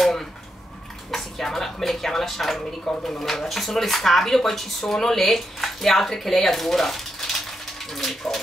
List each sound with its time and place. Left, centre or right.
0.0 s a sound: centre
1.1 s speech: centre
2.8 s speech: centre
3.2 s speech: centre